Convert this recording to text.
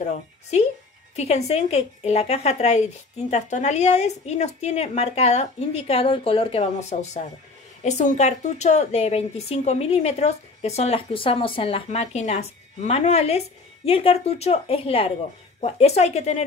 ¿Sí? Fíjense en que la caja trae distintas tonalidades y nos tiene marcado, indicado el color que vamos a usar. Es un cartucho de 25 milímetros, que son las que usamos en las máquinas manuales, y el cartucho es largo. Eso hay que tener